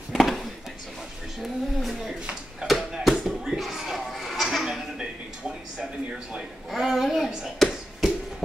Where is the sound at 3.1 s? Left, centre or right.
Centre.